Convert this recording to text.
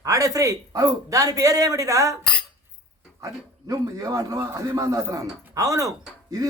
ఆడశ్రీ. అవు. దాని పేరేమిటిరా? అది నువ్వు ఏమంటున్నావా? అది మందాతన అన్న. అవును. ఇది.